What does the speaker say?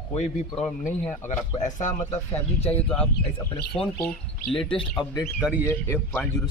कोई भी प्रॉब्लम नहीं है। अगर आपको ऐसा मतलब फैब्रिक चाहिए तो आप अपने फ़ोन को लेटेस्ट अपडेट करिए F.0।